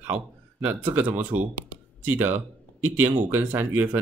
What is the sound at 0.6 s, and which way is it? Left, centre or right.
Speech, right.